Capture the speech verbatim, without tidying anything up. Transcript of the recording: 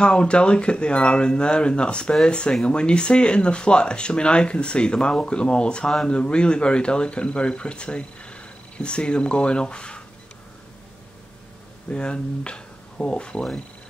How delicate they are in there in that spacing, and when you see it in the flesh, I mean, I can see them, I look at them all the time, they're really very delicate and very pretty. You can see them going off the end, hopefully.